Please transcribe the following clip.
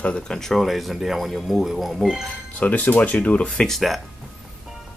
Because the controller isn't there. When you move, it won't move. So this is what you do to fix that.